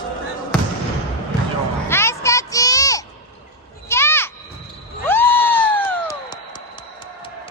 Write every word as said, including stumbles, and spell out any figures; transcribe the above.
ナイスキャッチ。いけ。